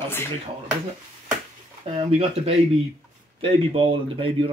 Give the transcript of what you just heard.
That was the drink holder, wasn't it? And we got the baby bowl and the baby other.